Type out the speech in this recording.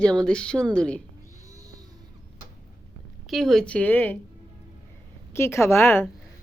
যে আমাদের সুন্দরী। কি হয়েছে? কি খাবা?